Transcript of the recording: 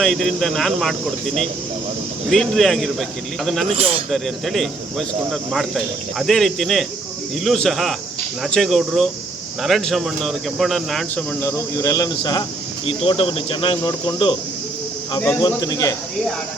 ಇದರಿಂದ ನಾನು ಮಾಡಿಕೊಡ್ತೀನಿ, ಗ್ರೀನ್ರಿ ಆಗಿರ್ಬೇಕಿಲ್ಲಿ, ಅದು ನನ್ನ ಜವಾಬ್ದಾರಿ ಅಂತೇಳಿ ವಹಿಸ್ಕೊಂಡು ಅದು ಮಾಡ್ತಾಯಿದ್ದಾರೆ. ಅದೇ ರೀತಿಯೇ ಇಲ್ಲೂ ಸಹ ನಾಚೇಗೌಡರು, ನಾರಾಯಣ ಸ್ವಾಮಣ್ಣವರು, ಕೆಂಪಣ್ಣ ನಾರಾಯಣ ಸ್ವಾಮಣ್ಣವರು ಇವರೆಲ್ಲನೂ ಸಹ ಈ ತೋಟವನ್ನು ಚೆನ್ನಾಗಿ ನೋಡಿಕೊಂಡು ಆ ಭಗವಂತನಿಗೆ.